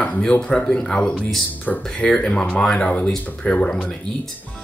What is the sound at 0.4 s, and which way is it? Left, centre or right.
Speech, centre.